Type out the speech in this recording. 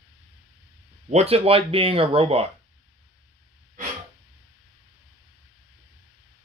What's it like being a robot?